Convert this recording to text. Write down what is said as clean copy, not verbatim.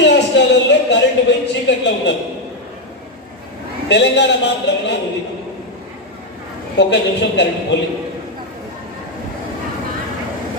రాష్ట్రాలలో కరెంటు పోయి చీకట్లో ఉన్నారు. తెలంగాణ మాత్రమే ఉంది. ఒక్క నిమిషం కరెంటు పోలేదు.